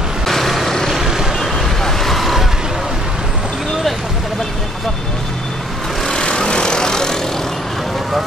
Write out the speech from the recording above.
Pergi dulu deh, kita balik ke kantor.